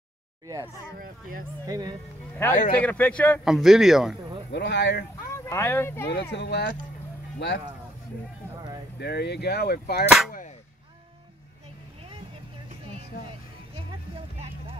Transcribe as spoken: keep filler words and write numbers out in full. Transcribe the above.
Yes. Yes. Hey, man. Hal, you taking a picture? I'm videoing. A little higher. Higher? A little to the left. Left. All right. There you go. And fire away. Um, they can if they're saying that they have to be able to back it up.